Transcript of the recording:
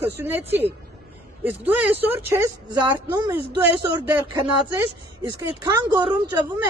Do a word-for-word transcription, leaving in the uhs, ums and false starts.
Սյունեցի։ Իսկ դու այսօր չես զարթնում, իսկ դու այսօր դեռ քնած ես, իսկ այդքան գոռում ճվում։